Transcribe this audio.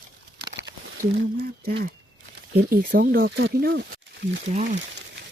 จุ่มงามๆ จ้า เห็นอีกสองดอกจ้าพี่น้อง นี่จ้า